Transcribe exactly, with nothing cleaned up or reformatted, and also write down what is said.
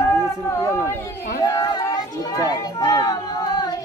बीस रुपया ना।